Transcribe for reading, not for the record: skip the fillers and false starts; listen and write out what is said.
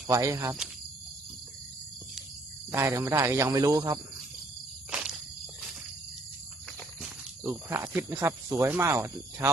ไว้ครับ ได้หรือไม่ได้ก็ยังไม่รู้ครับ ดูพระอาทิตย์นะครับ สวยมากเช้า